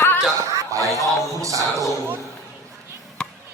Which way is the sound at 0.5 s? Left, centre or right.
Right.